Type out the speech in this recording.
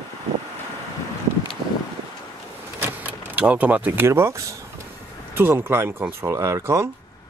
Automatic gearbox, two-zone climate control aircon.